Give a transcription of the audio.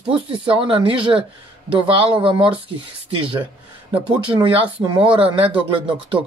Spusti se ona niže, do valova morskih stiže, na pučinu jasnu mora nedoglednog tog.